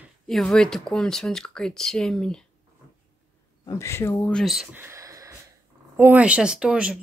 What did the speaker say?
И в этой комнате, смотрите, какая темень. Вообще ужас. Ой, сейчас тоже.